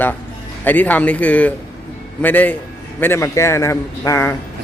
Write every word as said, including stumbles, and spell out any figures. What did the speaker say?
ไอ้ที่ทำนี่คือ ไม่ได้ไม่ได้มาแก้นะครับมา